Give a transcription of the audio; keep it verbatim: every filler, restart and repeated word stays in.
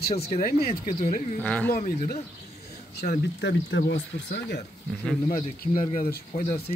Chiqish kerak, men aytib ketaveray, qilolmaydida. O'shani bitta bitta bosib tursa agar, shu nima deydi, kimlargadir shu foydasi.